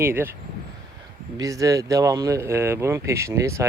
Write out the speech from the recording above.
İyidir. Biz de devamlı bunun peşindeyiz.